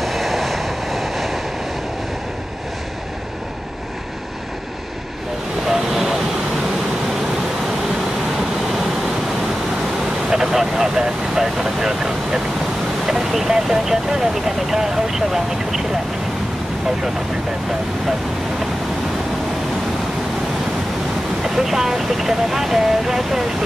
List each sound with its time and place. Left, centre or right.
0.0 s vehicle: centre
5.7 s vehicle: centre
8.6 s vehicle: centre
10.3 s vehicle: centre
21.4 s speech: centre